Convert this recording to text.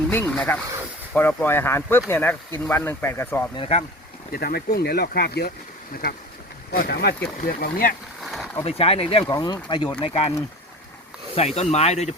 นิ่งนะครับ พอเราปล่อยอาหารปุ๊บเนี่ยนะกินวันหนึ่ง8กระสอบเนี่ยนะครับ จะทำให้กุ้งเนี่ยลอกคราบเยอะนะครับ ก็สามารถเก็บเปลือกเหล่านี้ เอาไปใช้ในเรื่องของประโยชน์ในการ ใส่ต้นไม้โดยเฉ